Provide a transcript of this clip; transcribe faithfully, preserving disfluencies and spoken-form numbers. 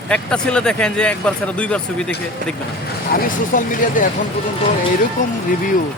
একটা ছেলে দেখেন যে একবার ছাড়া দুইবার ছবি দেখে দেখবে না। আমি সোশ্যাল মিডিয়াতে এখন পর্যন্ত এরকম রিভিউ।